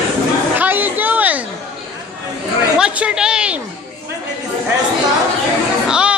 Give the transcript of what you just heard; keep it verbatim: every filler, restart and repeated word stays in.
How you doing? What's your name? My name is Esther. Oh.